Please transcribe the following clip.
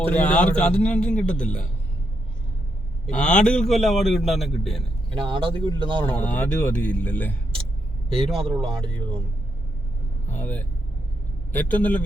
ആർക്ക് അതിനൊന്നും കിട്ടത്തില്ല. ആടുകൾക്ക് വല്ല അവാർഡ് കിട്ടാന്നെ കിട്ടിയേനെ. പിന്നെ ആടധികം ഇല്ലെന്നാ പറയണ. ആടും അധികം ഇല്ലല്ലേ? പേര് മാത്രമേ ഉള്ളൂ ആട് ജീവിതം. അതെ, ഏറ്റവും നല്ല.